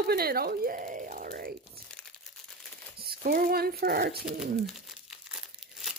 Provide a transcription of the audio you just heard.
Open it. Oh, yay. All right. Score one for our team.